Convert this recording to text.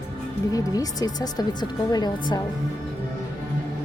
2200, і це 100% ліоцел.